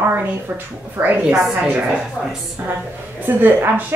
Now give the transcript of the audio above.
R&E for 8,500. Yes, 85, yes. So I'm